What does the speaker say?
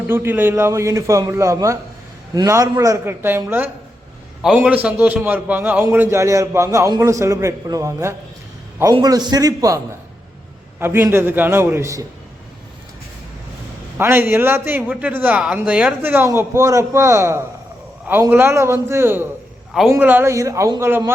டியூட்டியில் இல்லாமல், யூனிஃபார்ம் இல்லாமல் நார்மலாக இருக்கிற டைமில் அவங்களும் சந்தோஷமாக இருப்பாங்க, அவங்களும் ஜாலியாக இருப்பாங்க, அவங்களும் செலிப்ரேட் பண்ணுவாங்க, அவங்களும் சிரிப்பாங்க அப்படின்றதுக்கான ஒரு விஷயம். ஆனால் இது எல்லாத்தையும் விட்டுட்டு தான் அந்த இடத்துக்கு அவங்க போகிறப்ப அவங்களால வந்து அவங்கள.